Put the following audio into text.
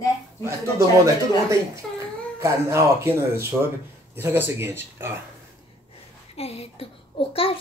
Mas todo mundo tem canal aqui no YouTube. Isso aqui é o seguinte, ó. お母。